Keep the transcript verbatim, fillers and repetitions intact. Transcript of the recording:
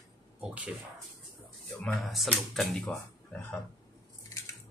โอเค เดี๋ยวมาสรุปกันดีกว่านะครับ